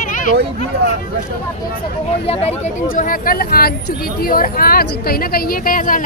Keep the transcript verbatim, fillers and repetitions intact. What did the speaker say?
कोई भी आप देख सको हो या बैरिकेडिंग जो है कल आ चुकी थी और आज कहीं ना कहीं ये कहा जाने।